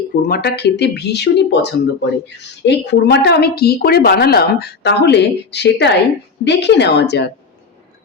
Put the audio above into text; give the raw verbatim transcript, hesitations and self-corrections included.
খুরমাটা খেতে ভীষণই পছন্দ করে। এই খুরমাটা আমি কি করে বানালাম তাহলে সেটাই দেখে নেওয়া যাক।